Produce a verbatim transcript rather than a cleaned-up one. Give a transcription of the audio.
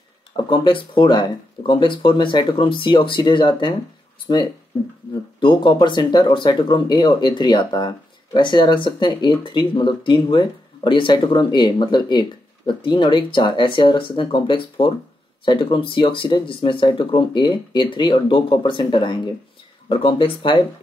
अब complex four आए तो कॉम्प्लेक्स फोर में cytochrome C oxidase आते हैं, उसमें दो कॉपर सेंटर और साइटोक्रोम ए और ए थ्री आता है। तो ऐसे याद रख सकते हैं, ए थ्री मतलब तीन हुए और ये साइटोक्रोम ए मतलब एक, तो तीन और एक चार, ऐसे याद रख सकते हैं। Complex four cytochrome C oxidase जिसमें साइटोक्रोम ए, ए थ्री और दो कॉपर सेंटर आएंगे। और कॉम्प्लेक्स फाइव।